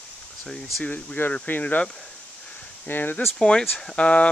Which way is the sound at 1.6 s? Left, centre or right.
Left.